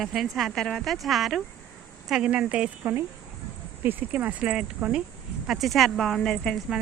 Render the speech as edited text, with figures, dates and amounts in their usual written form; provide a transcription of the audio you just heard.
Friends. ఆ తర్వాత చారు తగినంత వేసుకొని పిసికి మసలు పెట్టుకొని, పచ్చిచారు బాగుండదు ఫ్రెండ్స్. మన.